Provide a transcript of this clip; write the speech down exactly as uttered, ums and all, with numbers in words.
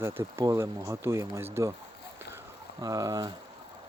Полемо, готуємось до е,